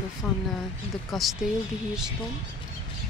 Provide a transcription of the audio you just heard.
Van de kasteel die hier stond.